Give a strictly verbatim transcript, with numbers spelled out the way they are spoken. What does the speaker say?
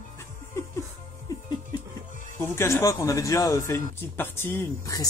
On vous cache pas qu'on avait déjà fait une petite partie, une pré.